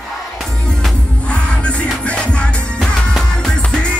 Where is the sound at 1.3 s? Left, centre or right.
Centre.